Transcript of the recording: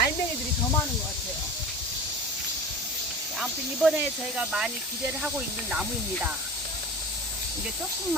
알맹이들이 더 많은 것 같아요. 아무튼 이번에 저희가 많이 기대를 하고 있는 나무입니다. 이제 조금만.